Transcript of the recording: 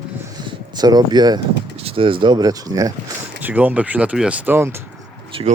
Co robię, czy to jest dobre, czy nie. Czy gołąbek przylatuje stąd, czy